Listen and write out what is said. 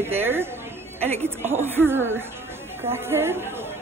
There, and it gets all over her crackhead.